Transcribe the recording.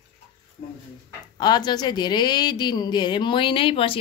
आज चाहिँ धेरै दिन, धेरै महिनै पछि।